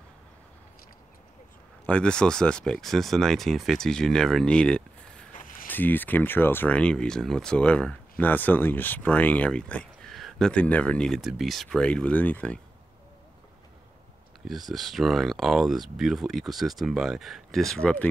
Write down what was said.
Like this little suspect. Since the 1950s, you never needed to use chemtrails for any reason whatsoever. Now suddenly you're spraying everything. Nothing never needed to be sprayed with anything. You're just destroying all this beautiful ecosystem by disrupting.